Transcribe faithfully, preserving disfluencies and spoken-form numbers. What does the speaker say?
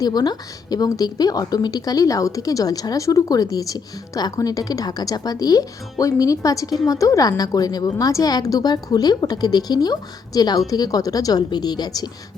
দেবো না এবং দেখবে অটোমেটিক্যালি লাউ থেকে জল ছাড়া শুরু করে দিয়েছে। তো এখন এটাকে ঢাকা চাপা দিয়ে ওই মিনিট পাঁচেকের মতো রান্না করে নেব। মাঝে এক দুবার খুলে ওটাকে দেখে নিও যে লাউ থেকে কতটা জল বেরিয়ে গেছে।